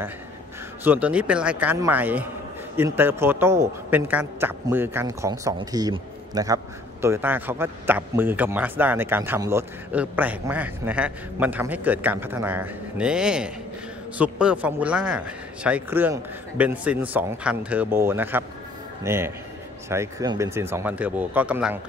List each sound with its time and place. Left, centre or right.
0.8 s a man's voice: centre